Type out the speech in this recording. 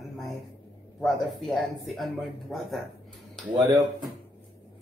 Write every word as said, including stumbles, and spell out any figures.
And my brother fiance and my brother. What up?